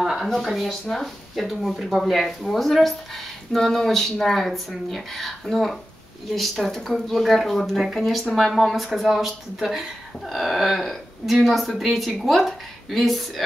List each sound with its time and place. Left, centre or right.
0.0 s a sound: centre
0.3 s speech: centre
1.3 s speech: centre